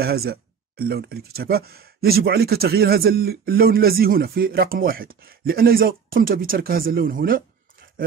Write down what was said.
هذا اللون الكتابة. يجب عليك تغيير هذا اللون الذي هنا في رقم 1، لأن إذا قمت بترك هذا اللون هنا.